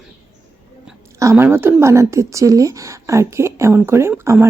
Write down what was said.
আমার মতন বানাতে চাইলে আর কি এমন করে আমার।